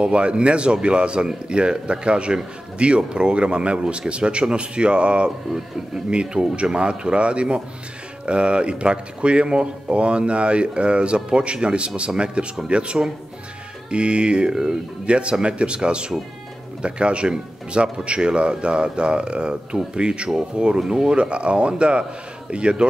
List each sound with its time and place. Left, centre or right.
0.0 s speech: right
15.0 s speech: right